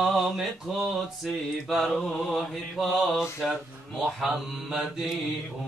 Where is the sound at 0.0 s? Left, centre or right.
Centre.